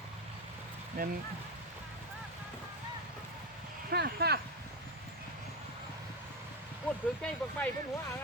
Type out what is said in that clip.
แม่น พูดถึงใจบักไปเพิ่นหัว